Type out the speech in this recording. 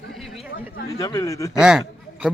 એ જમી લીધું. હે. તો.